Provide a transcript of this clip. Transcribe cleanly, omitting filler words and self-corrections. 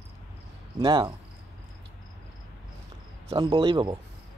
Now. It's unbelievable.